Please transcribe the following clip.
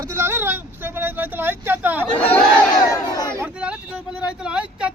వర్ధిల్లాలి రైతుల ఐక్యత, వర్ధిల్లాలి చిట్టపల్లి రైతుల ఐక్యత.